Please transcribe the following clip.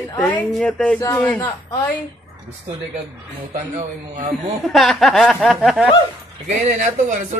Thank you, thank you. Sama na, oy. Gusto di kag mutanaw imong amo. Kaya na nato ba.